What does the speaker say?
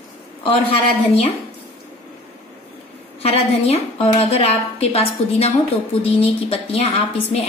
और हरा धनिया, और अगर आपके पास पुदीना हो तो पुदीने की पत्तियां आप इसमें